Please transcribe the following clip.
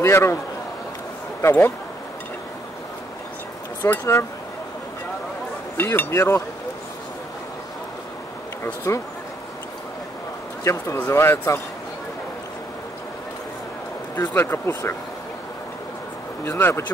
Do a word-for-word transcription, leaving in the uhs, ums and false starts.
Меру того сочная и в меру с тем, что называется кислой капустой. Не знаю почему.